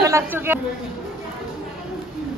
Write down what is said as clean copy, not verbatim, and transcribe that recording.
लग चुके हैं।